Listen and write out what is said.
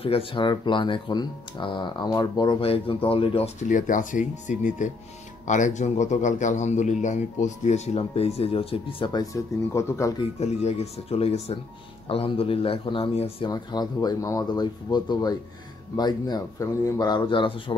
Africa ছাড়ার plan এখন। আমার বড় ভাই একজন তো অলরেডি অস্ট্রেলিয়াতে আছেই, সিডনিতে। আর একজন গতকালকে আলহামদুলিল্লাহ আমি পোস্ট দিয়েছিলাম পেজে যে হচ্ছে ভিসা পাইছে, তিনি গতকালকে ইতালি গেছে, চলে গেছেন আলহামদুলিল্লাহ। এখন আমি আছি, আমার খালাতো ভাই, মামাতো ভাই, ফুফাতো ভাই, বাইক না, ফ্যামিলি মেম্বার আরও যারা আছে সবাই।